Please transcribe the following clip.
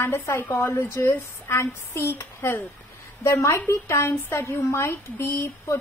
And a psychologist and seek help. There might be times that you might be put